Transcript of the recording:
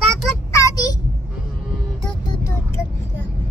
Truk tadi. Tuh, tuh, tuh truknya.